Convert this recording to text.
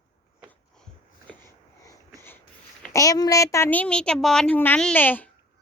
เต็มเลยตอนนี้มีแต่บอนทั้งนั้นเลย